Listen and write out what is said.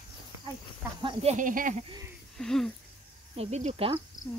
Ay, tama din. Nag-video ka?